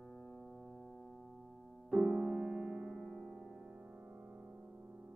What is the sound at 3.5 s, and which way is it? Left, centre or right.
Music, centre.